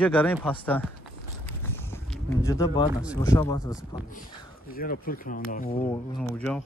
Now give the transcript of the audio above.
Гарани паста. Инҷода баъд насиб боша, баъд распад. Иҷара пур кунанд. О, уҷа.